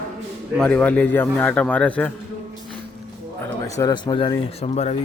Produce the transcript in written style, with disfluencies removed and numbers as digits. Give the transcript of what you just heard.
મારી વાલી હજી અમને આટા મારે છે. અરે ભાઈ, સરસ મજાની સંભાર આવી.